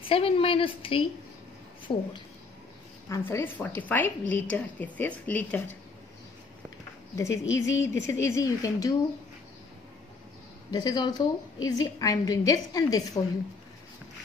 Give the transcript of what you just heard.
7 minus 3, 4. Answer is 45 liter. This is liter. This is easy. This is easy. You can do. This is also easy. I am doing this and this for you.